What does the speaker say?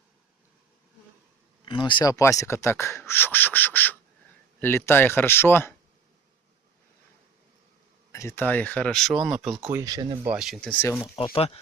Ну, вся пасіка так шук-шук-шук-шук. Літає хорошо. Літає хорошо, но пилку я ще не бачу. Інтенсивно. Опа.